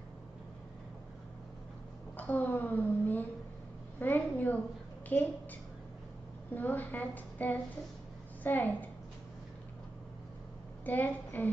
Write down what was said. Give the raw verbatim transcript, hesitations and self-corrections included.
Come in when you get no hat, Dad said. Dad.